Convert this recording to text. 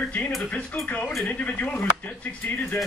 13 of the Fiscal Code, an individual whose debts exceed his